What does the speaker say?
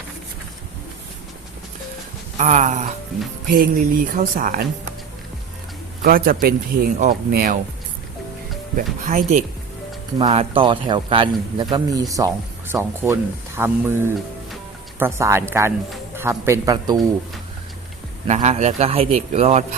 เพลงลีลีข้าวสาร ก็จะเป็นเพลงออกแนว แบบให้เด็กมาต่อแถวกัน แล้วก็มีสองคนทำมือประสานกันทำเป็นประตูนะฮะ แล้วก็ให้เด็กลอด